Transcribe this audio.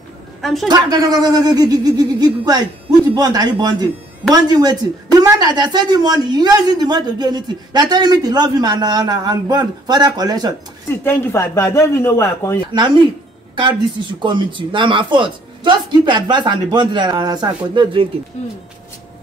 I'm sure. Quiet. Which bond are you bonding? Bonding waiting. The man that I send you money, you using the money to do anything. You are telling me to love him and bond further collection. See, thank you for advice. I don't even know why I come here. Now me carry this issue come into you. Now my fault. Just keep your advice and the bonding and continue drinking.